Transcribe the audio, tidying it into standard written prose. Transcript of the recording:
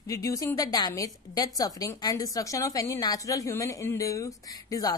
Reducing the damage, death, suffering and destruction of any natural human induced disaster.